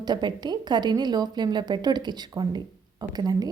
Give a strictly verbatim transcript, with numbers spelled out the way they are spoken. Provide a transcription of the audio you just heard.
మూత పెట్టి కర్రీని లో ఫ్లేమ్లో పెట్టి ఉడికించుకోండి. ఓకేనండి.